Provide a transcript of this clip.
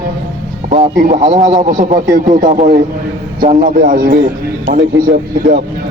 বা কিংবা হাজার হাজার বছর পর কেউ কেউ তারপরে জান্নাতে আসবে, অনেক হিসাব কিতাব।